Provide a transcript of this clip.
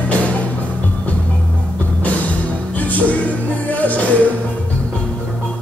You treated me as if.